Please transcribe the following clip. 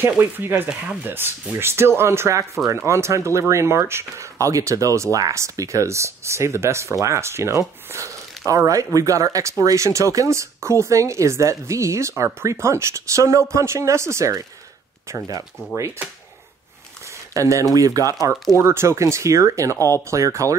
Can't wait for you guys to have this. We're still on track for an on-time delivery in March. I'll get to those last because save the best for last, you know? All right, we've got our exploration tokens. Cool thing is that these are pre-punched, so no punching necessary. Turned out great. And then we have got our order tokens here in all player colors.